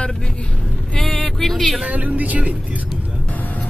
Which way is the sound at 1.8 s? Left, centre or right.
Right.